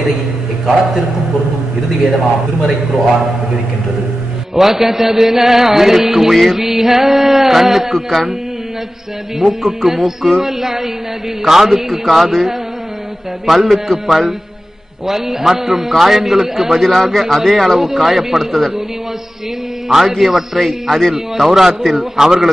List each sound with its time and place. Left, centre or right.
4.6 s mantra: centre
9.4 s mantra: centre
16.8 s speech: centre
17.8 s mantra: centre
19.9 s mantra: centre